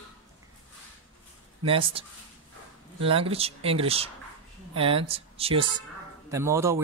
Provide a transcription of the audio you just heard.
Next, language English, and choose the model.